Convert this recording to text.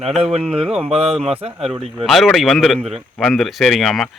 நடவு பண்ணது 9வது மாதம் அறுவடைக்கு வந்துரு. சரிங்க. ஆமாம்.